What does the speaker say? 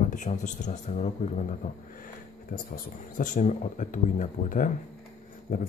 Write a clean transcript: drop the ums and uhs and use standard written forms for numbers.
2014 roku i wygląda to w ten sposób. Zaczniemy od etui na płytę. Najpierw.